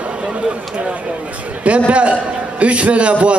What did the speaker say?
Pembe 3 fena puan.